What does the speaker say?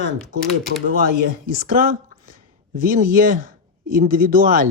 Коли пробиває іскра, він є індивідуальний.